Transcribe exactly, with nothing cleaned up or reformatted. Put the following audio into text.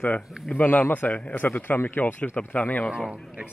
Det börjar närma sig. Jag ser att du tränar mycket avslutar på träningen och så. Ja, exakt.